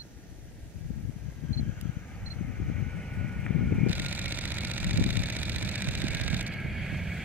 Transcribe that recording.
(no speech)